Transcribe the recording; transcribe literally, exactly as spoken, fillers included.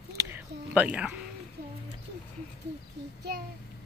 But yeah.